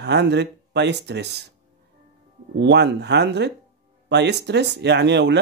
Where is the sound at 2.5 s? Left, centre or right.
Right.